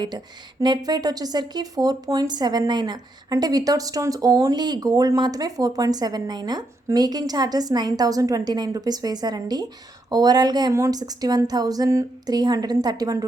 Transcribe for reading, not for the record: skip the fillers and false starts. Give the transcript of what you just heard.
Net weight వచ్చేసరికి 4.79, అంటే without stones only gold మాత్రమే 4.79. Making charges ₹9,029 వేశారండి. ఓవరాల్గా అమౌంట్ 61,331.